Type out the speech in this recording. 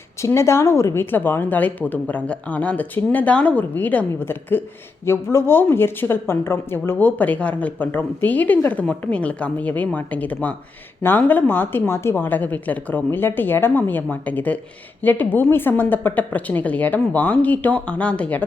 சின்னதான ஒரு வீட்டில் வாழ்ந்தாலே போதுங்கிறாங்க. ஆனால் அந்த சின்னதான ஒரு வீடு அமைவதற்கு எவ்வளவோ முயற்சிகள் பண்ணுறோம், எவ்வளவோ பரிகாரங்கள் பண்ணுறோம், வீடுங்கிறது மட்டும் எங்களுக்கு அமையவே மாட்டேங்குதுமா. நாங்களும் மாற்றி மாற்றி வாடகை வீட்டில் இருக்கிறோம், இல்லாட்டி இடம் அமைய மாட்டேங்குது, இல்லாட்டி பூமி சம்மந்தப்பட்ட பிரச்சனைகள், இடம் வாங்கிட்டோம் ஆனால் அந்த